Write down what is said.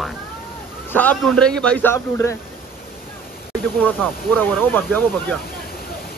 सांप ढूंढ रहे हैं कि भाई, सांप ढूंढ रहे हैं। देखो पूरा सांप, पूरा पूरा, वो भाग गया, वो भाग गया।